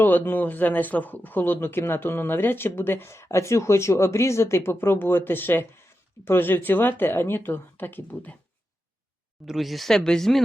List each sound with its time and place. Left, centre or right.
0.0 s speech: left
9.5 s speech: centre